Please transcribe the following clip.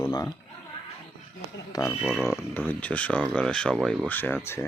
না, তারপরও ধৈর্য সহকারে সবাই বসে আছে।